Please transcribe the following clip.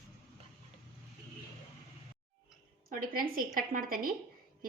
ನೋಡಿ ಫ್ರೆಂಡ್ಸ್, ಈಗ ಕಟ್ ಮಾಡ್ತೇನೆ.